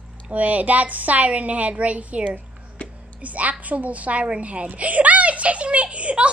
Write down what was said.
Wait, that's Siren Head right here. It's actual Siren Head. Oh, it's chasing me! Oh.